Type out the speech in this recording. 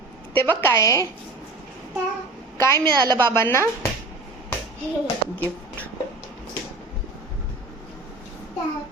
ते बघ काय आहे. काय मिळालं बाबांना? गिफ्ट.